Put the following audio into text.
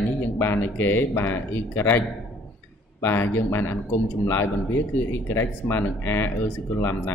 នេះយើងបានអីគេបាទ y បាទយើងបានអនុគមចម្លើយរបស់វាគឺ y ស្មើនឹង a e ស្វ័យគុណ lambda។